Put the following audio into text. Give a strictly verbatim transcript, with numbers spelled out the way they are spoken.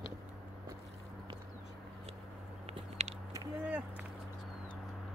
Yeah, yeah, yeah.